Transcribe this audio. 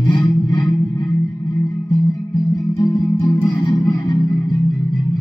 (no speech)